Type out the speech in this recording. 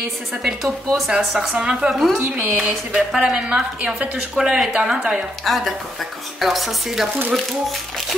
Et ça s'appelle Topo, ça ressemble un peu à Pocky, mais c'est pas la même marque. Et en fait, le chocolat, elle était à l'intérieur. Ah d'accord, d'accord. Alors ça, c'est la poudre pour.